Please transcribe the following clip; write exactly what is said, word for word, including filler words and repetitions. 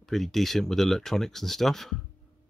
Pretty decent with electronics and stuff.